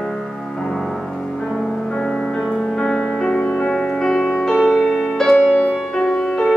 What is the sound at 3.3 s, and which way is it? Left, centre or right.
Music, left.